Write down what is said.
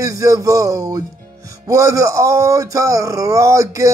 The world was all-time rock.